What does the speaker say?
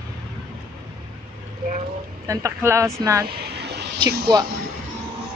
Santa Claus na chikwa.